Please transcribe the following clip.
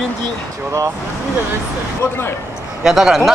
仕事。休みじゃないっす。怖くないよ。いやだから。